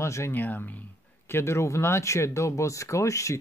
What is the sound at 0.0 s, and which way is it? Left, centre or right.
Speech, left.